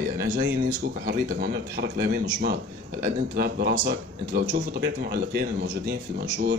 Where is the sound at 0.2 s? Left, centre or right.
Right.